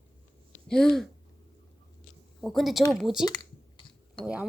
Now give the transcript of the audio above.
근데 저거 뭐지? 아무.